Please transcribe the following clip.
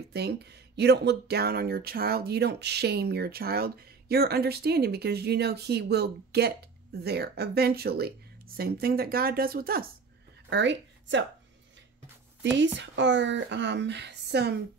Thing. You don't look down on your child. You don't shame your child. You're understanding because you know he will get there eventually. Same thing that God does with us. All right. So these are some